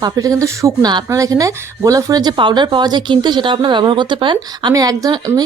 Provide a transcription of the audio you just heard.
পাপড়িটা কিন্তু শুকনা। আপনারা এখানে গোলাপ ফুলের যে পাউডার পাওয়া যায় কিনতে, সেটা আপনারা ব্যবহার করতে পারেন। আমি একদমই।